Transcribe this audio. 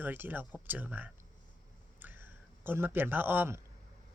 อที่เราพบเจอมา คนมาเปลี่ยนผ้าอ้อม